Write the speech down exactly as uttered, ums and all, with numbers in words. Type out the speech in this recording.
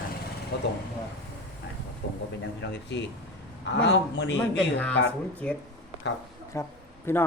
ก็ตรง บ่ อ่ะบ่ตรงก็เป็นหยังพี่น้อง FC เอามื้อนี้ มันเป็น มีโอกาส ห้าศูนย์เจ็ด ครับ ครับพี่น้อง